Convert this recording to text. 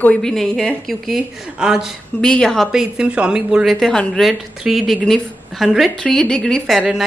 कोई भी नहीं है क्योंकि आज भी यहाँ पे इतने शौमिक बोल रहे थे 103 डिग्री।